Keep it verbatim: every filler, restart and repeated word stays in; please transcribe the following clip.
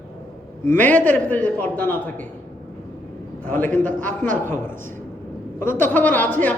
মেয়েদের ভিতরে যদি পর্দা না থাকে তাহলে কিন্তু আপনার খবর আছে, ওদের তো খবর আছে।